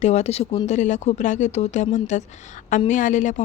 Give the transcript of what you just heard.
तेव्हा तर शकुंतलेला खूप राग येतो. त्या म्हणतात, आम्ही आलेल्या.